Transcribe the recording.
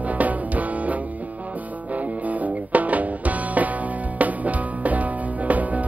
(no speech)